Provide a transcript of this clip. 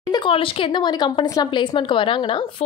இந்த காலேஜ்க்கு எந்த மாதிரி கம்பெனிஸ்லாம் பிளேஸ்மெண்ட்க்கு வராங்கன்னா,